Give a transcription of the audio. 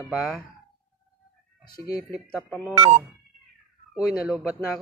Ba? Sige, flip top pa more. Uy, nalobat na ako.